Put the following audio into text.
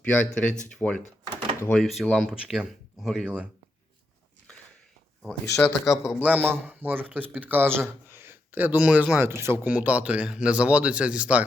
5-30 вольт. Того і всі лампочки горіли. О, і ще така проблема, може, хтось підкаже. Та я думаю, знаю, тут все в комутаторі. Не заводиться зі старту.